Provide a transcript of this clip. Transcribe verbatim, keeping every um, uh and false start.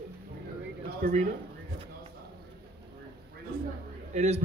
It's burrito. It is.